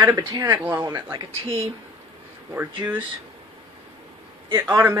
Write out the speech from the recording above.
Add a botanical element like a tea or juice, it automatically.